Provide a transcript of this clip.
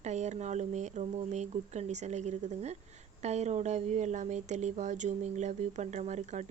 டயர்னாலுமே ரொம்பவுமே குட் கண்டிஷனில் இருக்குதுங்க. டயரோட வியூ எல்லாமே தெளிவாக ஜூமிங்கில் வியூ பண்ணுற மாதிரி காட்டி.